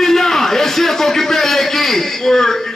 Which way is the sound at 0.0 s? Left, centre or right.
Centre.